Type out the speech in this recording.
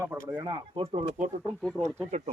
ஏன்னா போற்றுவர்கள் போற்றட்டும், தூற்றுவர்கள் தூற்றட்டும்.